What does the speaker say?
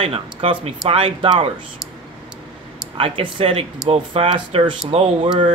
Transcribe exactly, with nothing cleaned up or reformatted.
It cost me five dollars. I can set it to go faster, slower.